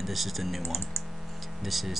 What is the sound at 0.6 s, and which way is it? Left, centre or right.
Speech, left.